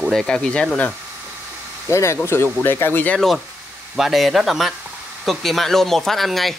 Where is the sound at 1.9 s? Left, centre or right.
Left.